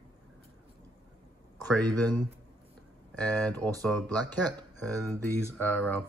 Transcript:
Kraven, and also Black Cat. And these are around